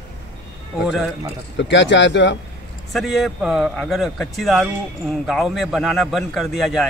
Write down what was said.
और तो क्या चाहते हो आप? सर, ये अगर कच्ची दारू गांव में बनाना बंद कर दिया जाए।